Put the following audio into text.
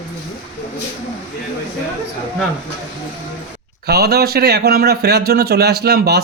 না না। খাওয়া দাওয়া সেরে এখন আমরা ফেরার জন্য চলে আসলাম বাস।